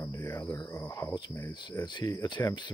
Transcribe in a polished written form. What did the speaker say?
From the other housemates as he attempts to